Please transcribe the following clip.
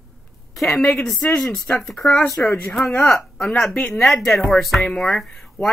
Can't make a decision, stuck the crossroads, you hung up. I'm not beating that dead horse anymore. Why